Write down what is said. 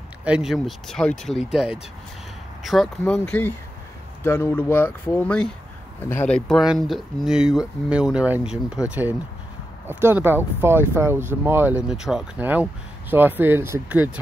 Engine was totally dead. Truck Monkey done all the work for me and had a brand new Millner engine put in. I've done about 5,000 mile in the truck now, so I feel it's a good